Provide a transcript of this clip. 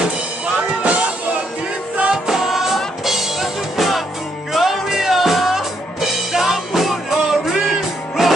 Marilah bersama, bersuka-suka ria, sambut hari.